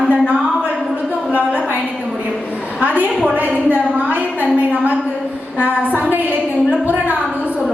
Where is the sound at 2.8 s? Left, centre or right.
Right.